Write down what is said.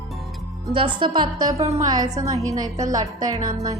जास्त पातळ पण मळायचं नाही, नाहीतर लाटता येणार नाही.